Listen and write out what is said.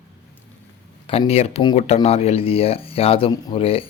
கன்னியர் பூங்குன்றனார் எழுதிய யாதும் ஊரே.